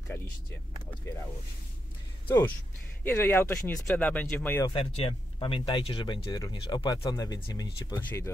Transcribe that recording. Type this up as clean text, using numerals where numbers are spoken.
Liście otwierało się. Cóż, jeżeli auto się nie sprzeda, będzie w mojej ofercie. Pamiętajcie, że będzie również opłacone, więc nie będziecie ponosili.